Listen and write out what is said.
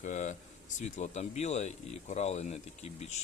Світло там біле і корали не такі більш.